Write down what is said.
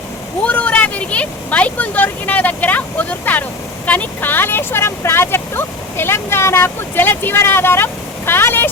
ఊరూరా తిరిగి మైకులు దొరికిన దగ్గర వదులుతారు. కానీ కాళేశ్వరం ప్రాజెక్టు తెలంగాణకు జల జీవనాధారం.